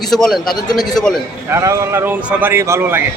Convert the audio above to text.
কিছু বলেন, তাদের জন্য কিছু বলেন। তারাও আল্লাহর রহম সবারই ভালো লাগে।